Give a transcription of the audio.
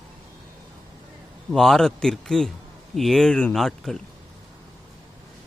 வாரத்திற்கு 7 நாட்கள்.